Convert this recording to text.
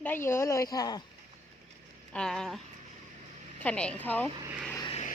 ได้เยอะเลยค่ะ แขนงเขา